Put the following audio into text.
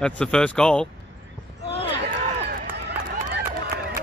That's the first goal.